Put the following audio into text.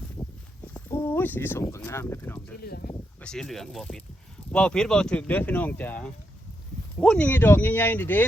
โอ้ยสีส้มก็งามเด้อพี่น้องเด้อ สีเหลือง สีเหลืองบ่ผิดเว้าผิดเว้าถูกเด้อพี่น้องจ๋าโอ้นี่ไงดอกใหญ่ๆนี่เด้